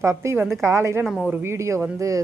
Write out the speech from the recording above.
puppy வந்து காலையில் நம்ம ஒரு வீடியோ வந்து